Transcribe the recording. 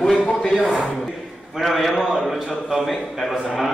¿Cómo te llamas, amigo? Bueno, me llamo Lucho Tome, Carlos Armando.